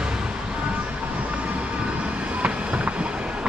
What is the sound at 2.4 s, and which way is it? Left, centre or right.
Train, right.